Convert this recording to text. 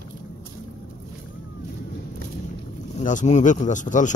دا اوس موږ بالکل د هسپتال.